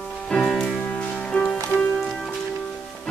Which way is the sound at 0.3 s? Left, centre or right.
Centre.